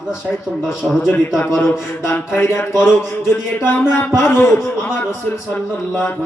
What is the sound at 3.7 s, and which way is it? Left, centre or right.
Music, left.